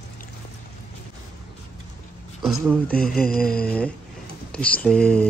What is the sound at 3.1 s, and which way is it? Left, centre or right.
Mantra, left.